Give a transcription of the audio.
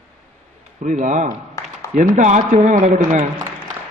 புரியுதா? எந்த ஆட்சி வேணா நடக்கட்டுங்க.